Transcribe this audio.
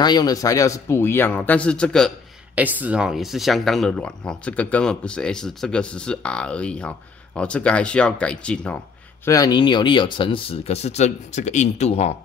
它用的材料是不一样哦，但是这个 S 哈也是相当的软哈，这个根本不是 S，这个只是 R 而已哈。哦，这个还需要改进哈。虽然你扭力有乘10，可是这个硬度哈。